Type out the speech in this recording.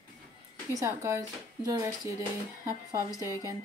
Peace out, guys. Enjoy the rest of your day. Happy Father's Day again.